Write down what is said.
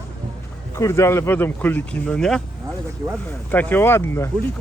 Kurde, ale będą kuliki, no nie? No ale takie ładne. Takie ładne. Kulików.